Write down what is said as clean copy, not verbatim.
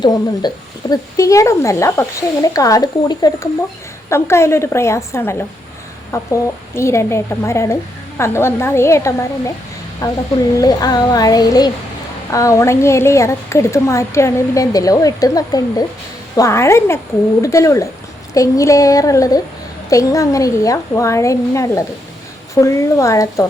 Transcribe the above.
തോന്നുന്നുണ്ട്. വൃത്തികേടൊന്നല്ല, പക്ഷേ ഇങ്ങനെ കാട് കൂടി കിടക്കുമ്പോൾ നമുക്കതിലൊരു പ്രയാസമാണല്ലോ. അപ്പോൾ ഈ രണ്ട് ഏട്ടന്മാരാണ് അന്ന് വന്ന അതേ ഏട്ടന്മാർ തന്നെ അവിടെ ഫുള്ള് ആ വാഴയിലയും ആ ഉണങ്ങിയ ഇലയും അതൊക്കെ എടുത്ത് മാറ്റുകയാണ്. പിന്നെ എന്തെല്ലോ വെട്ടുന്നൊക്കെ ഉണ്ട്. വാഴ തന്നെ കൂടുതലുള്ളത്, തെങ്ങിലേറുള്ളത്. തെങ്ങ് അങ്ങനെ ഇല്ല, വാഴ തന്നെ ഉള്ളത്. ഫുള്ള് വാഴത്തോട്ടം.